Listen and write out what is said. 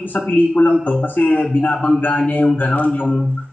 Sa pelikulang to kasi binabangga niya yung ganon, yung